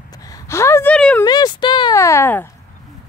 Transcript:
How did you miss that?